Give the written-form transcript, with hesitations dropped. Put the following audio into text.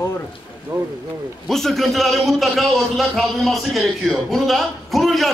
Doğru. Bu sıkıntıları mutlaka ortada kaldırılması gerekiyor. Bunu da Kuluncak.